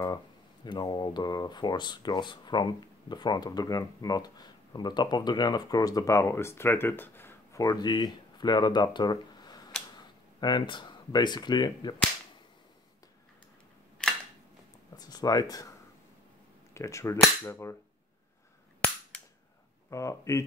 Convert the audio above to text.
You know, all the force goes from the front of the gun, not from the top of the gun. Of course, the barrel is threaded for the Flair adapter, and basically, yep, that's a slight catch release lever. It